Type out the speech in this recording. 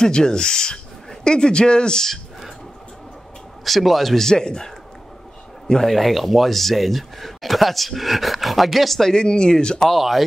Integers. Integers symbolised with Z. You might think, hang on, why Z? But I guess they didn't use I.